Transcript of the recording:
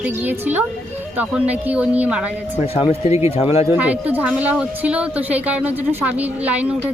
গিয়েছিল, তখন নাকি ও নিয়ে মারা গেছে। মানে স্বামী স্ত্রী কি ঝামেলা চলছে? হ্যাঁ, একটু ঝামেলা হচ্ছিল, তো সেই কারণের জন্য স্বামীর লাইন উঠে।